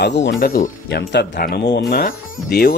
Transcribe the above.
ఉండదు. ఎంత ధనము ఉన్నా దేవుని.